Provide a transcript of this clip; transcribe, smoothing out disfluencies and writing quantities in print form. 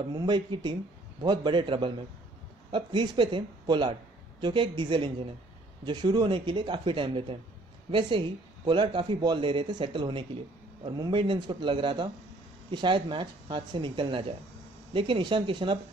और मुंबई की टीम बहुत बड़े ट्रबल में। अब क्रीज पे थे पोलार्ड, जो कि एक डीजल इंजन है जो शुरू होने के लिए काफ़ी टाइम लेते हैं। वैसे ही पोलार्ड काफ़ी बॉल ले रहे थे सेटल होने के लिए और मुंबई इंडियंस को लग रहा था कि शायद मैच हाथ से निकल ना जाए। लेकिन ईशान किशन अब।